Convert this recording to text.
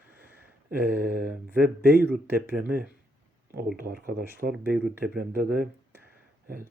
Ve Beyrut depremi oldu arkadaşlar. Beyrut depreminde de